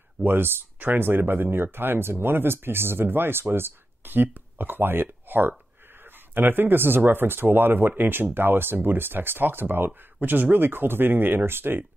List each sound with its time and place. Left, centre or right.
0.2 s speech: right